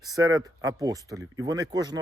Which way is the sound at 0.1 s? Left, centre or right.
Centre.